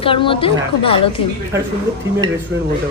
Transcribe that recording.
তার মধ্যে খুব ভালো থিম, আর সুন্দর থিমের রেস্টুরেন্ট বলতে।